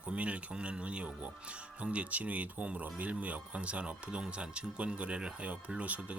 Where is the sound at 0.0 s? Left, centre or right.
Right.